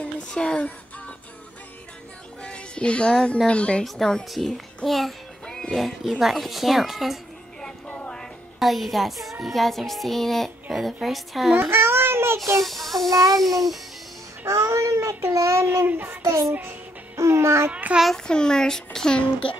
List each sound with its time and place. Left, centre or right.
0.0 s a sound: centre
2.4 s child singing: centre
3.4 s speech: centre
3.8 s child singing: centre
8.5 s child singing: centre
11.7 s baby cry: right
12.6 s child singing: centre
13.1 s child singing: right
13.4 s child singing: centre
14.4 s child singing: right
15.6 s child singing: right
16.2 s child singing: right
17.6 s a child's voice: right
18.1 s speech: centre